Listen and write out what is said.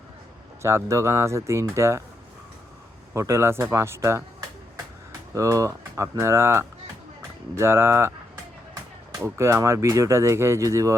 চার দোকান আছে 3টা, হোটেল আছে 5টা। তো আপনারা যারা ওকে আমার ভিডিওটা দেখে যদি।